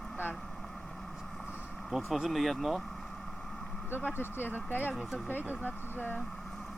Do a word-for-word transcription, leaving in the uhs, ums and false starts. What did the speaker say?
Tak. To otworzymy jedno. Zobaczysz, czy jest ok. Jak jest ok, to Zobaczymy, czy jest okej. znaczy, że.